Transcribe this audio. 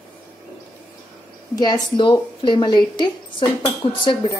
Gas low ಫ್ಲೇಮಲ್ಲೇ ಇಟ್ಟು ಸ್ವಲ್ಪ ಕುದ್ಸೋಕೆ ಬಿಡೋಣ.